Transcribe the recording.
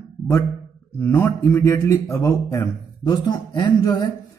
but not immediately above M. दोस्तों N जो है